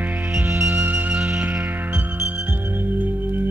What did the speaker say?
(no speech)